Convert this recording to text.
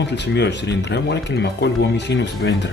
320 درهم، ولكن المعقول هو 270 درهم.